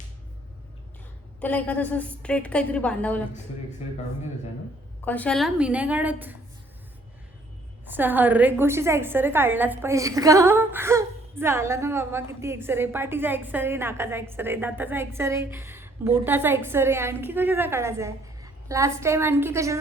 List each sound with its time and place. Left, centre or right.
1.4 s a woman's voice: centre
5.0 s a woman's voice: centre
7.9 s a woman's voice: centre